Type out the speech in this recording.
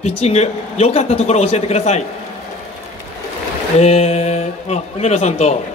ピッチング良かったところを教えてください。梅野さんと。